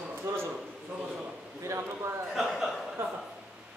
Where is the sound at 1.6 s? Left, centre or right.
Right.